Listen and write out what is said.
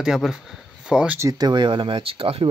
यहाँ पर फास्ट जीतते हुए वाला मैच काफ़ी।